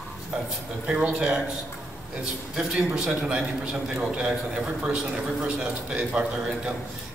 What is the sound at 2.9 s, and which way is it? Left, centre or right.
A man's voice, centre.